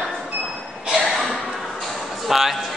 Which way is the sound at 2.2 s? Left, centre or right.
Centre.